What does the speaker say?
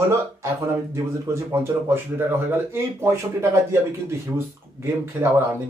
হলো, এখন আমি ডিপোজিট করেছি 55, 65 টাকা হয়ে গেল। এই 65 টাকা দিয়ে আমি কিন্তু হিউজ গেম খেলে আবার আর্নিং।